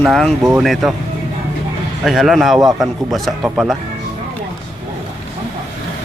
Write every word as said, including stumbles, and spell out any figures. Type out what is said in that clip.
Ng buo nito. Ay hala, nahawakan ko, basa pa pala.